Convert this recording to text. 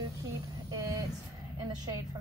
Keep it in the shade from